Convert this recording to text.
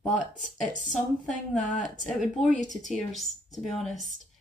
But it's something that it would bore you to tears, to be honest.